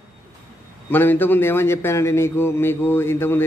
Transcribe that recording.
మనం ఇంతకుముందు ఏమని చెప్పానండి మీకు ఇంతకుముందు?